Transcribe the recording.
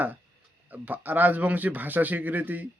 রাজবংশী ভাষা স্বীকৃতি।